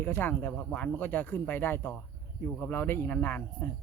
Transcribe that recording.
ก็ช่างแต่ผักหวานมันก็จะขึ้นไปได้ต่ออยู่กับเราได้อีกนานๆ